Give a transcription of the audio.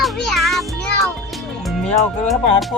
મ્યાવ કર્યો છે પણ હરખું.